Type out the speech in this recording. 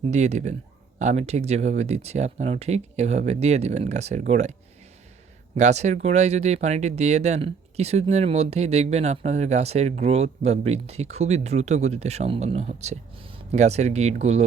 দিয়ে দিবেন। আমি ঠিক যেভাবে দিচ্ছি আপনারাও ঠিক এভাবে দিয়ে দিবেন গাছের গোড়ায়। গাছের গোড়ায় যদি এই পানিটি দিয়ে দেন, কিছুদিনের মধ্যেই দেখবেন আপনাদের গাছের গ্রোথ বা বৃদ্ধি খুবই দ্রুত গতিতে সম্পন্ন হচ্ছে। গাছের গিটগুলো।